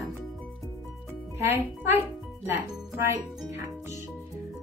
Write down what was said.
Okay, right, left, right, catch.